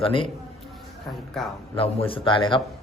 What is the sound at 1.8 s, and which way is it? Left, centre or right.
Speech, left.